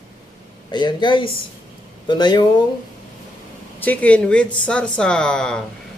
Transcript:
Ayan guys, ito na yung chicken with sarsa.